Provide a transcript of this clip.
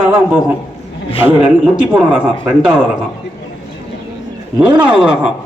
தான் போகும். அது முத்தி போன ரகம். ரெண்டாவது ரகம். மூணாவது ரகம்.